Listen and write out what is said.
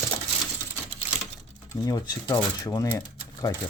Мені от цікаво, чи вони катер.